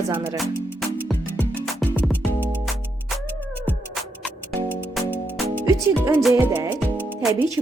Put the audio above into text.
Qazanırıq. 3 il öncəyədək təbii ki,